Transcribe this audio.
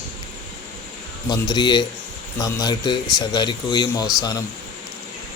മന്ത്രിയെ നന്നായിട്ട് ശകാരിക്കുകയും അവസാനം.